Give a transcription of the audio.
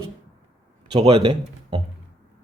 적어야 돼.